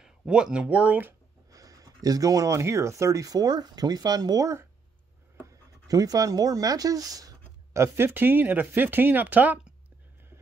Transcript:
What in the world is going on here? A 34? Can we find more? Can we find more matches? A 15 and a 15 up top?